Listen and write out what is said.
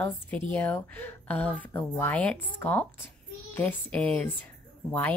Video of the Wyatt sculpt. This is Wyatt.